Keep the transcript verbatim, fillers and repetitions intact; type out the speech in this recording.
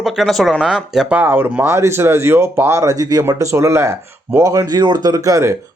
பக்கம் என்ன சொல்றாங்கன்னா, எப்பா அவர் மாரி செல்வராஜையோ பா ரஞ்சித்தையோ மட்டும் சொல்லலை, மோகன்ஜின்னு ஒருத்தர் இருக்காரு.